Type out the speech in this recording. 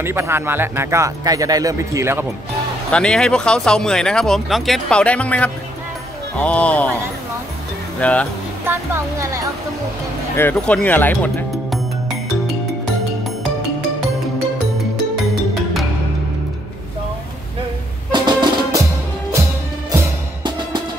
ตอนนี้ประธานมาแล้วนะก็ใกล้จะได้เริ่มพิธีแล้วครับผมตอนนี้ให้พวกเขาเซาเมื่อยนะครับผมน้องเกตเป่าได้มั้งไหมครับ อ๋อ เหรอ ตอนเป่าเหงื่อไหลออกจมูกเต็มเลย ทุกคนเหงื่อไหลหมดนะ